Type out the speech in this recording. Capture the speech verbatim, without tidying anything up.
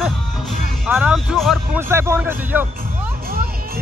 आराम से और पूछता ही फोन कर दीजिए।